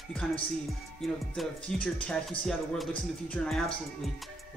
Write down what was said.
You kind of see, you know, the future tech, you see how the world looks in the future, and I absolutely